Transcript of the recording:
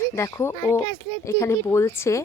দেখো ও এখানে বলছে।